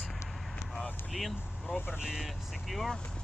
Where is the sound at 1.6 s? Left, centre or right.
Left.